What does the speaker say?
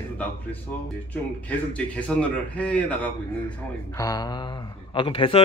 나고 그래서 이제 좀 계속 이제 개선을 해 나가고 있는 상황입니다. 그럼 배설.